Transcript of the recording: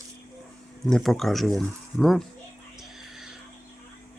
Не покажу вам. Ну,